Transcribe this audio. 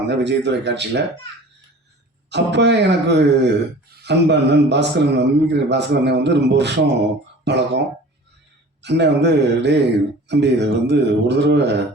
விஜய் தொலைக்காட்சியில். அப்போ எனக்கு அன்பு அண்ணன் பாஸ்கரன், மிமிக்ரி பாஸ்கரன் அண்ணன் வந்து ரொம்ப வருஷம் பழக்கம். அண்ணன் வந்து, டேய் தம்பி, இதை வந்து ஒரு தடவை